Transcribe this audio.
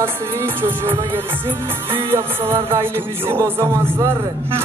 Nasri'nin çocuğuna gelsin. Büyü yapsalar da ailemizi bozamazlar.